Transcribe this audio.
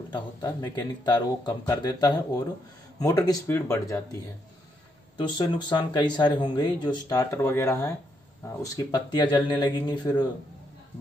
उल्टा होता है, मैकेनिक तारों को कम कर देता है और मोटर की स्पीड बढ़ जाती है। तो उससे नुकसान कई सारे होंगे। जो स्टार्टर वगैरह हैं उसकी पत्तियां जलने लगेंगी, फिर।